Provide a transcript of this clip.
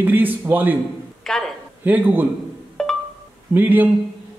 Degrees volume. Got it. Hey Google, medium.